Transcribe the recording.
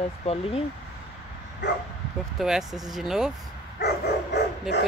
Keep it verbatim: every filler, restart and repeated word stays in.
As bolinhas. Cortou essas de novo. Depois.